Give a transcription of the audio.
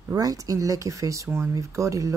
Right in Lekki Phase 1, we've got a lot.